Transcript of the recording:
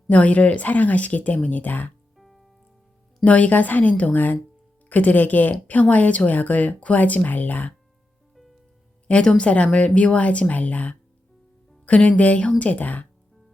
너희를 사랑하시기 때문이다. 너희가 사는 동안 그들에게 평화의 조약을 구하지 말라. 에돔 사람을 미워하지 말라. 그는 내 형제다.